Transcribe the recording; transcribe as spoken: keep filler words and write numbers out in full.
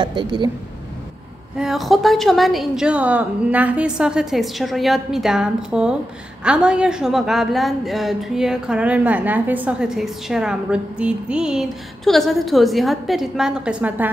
بگیریم. خب بچه، من اینجا نحوه ساخت texture رو یاد می‌دم. خب، اما اگر شما قبلا توی کانال من نحوه ساخت texture م رو دیدین، تو قسمت توضیحات برید، من قسمت.